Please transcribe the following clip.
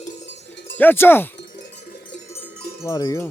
Geç. Varıyor.